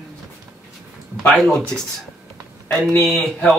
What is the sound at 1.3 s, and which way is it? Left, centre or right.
Speech, centre.